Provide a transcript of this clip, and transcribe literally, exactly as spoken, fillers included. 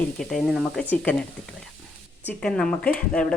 ഇരിക്കട്ടെ. ഇനി നമുക്ക് ചിക്കൻ എടുത്തിട്ട് വരാം. ചിക്കൻ നമുക്ക് ഇവിടെ.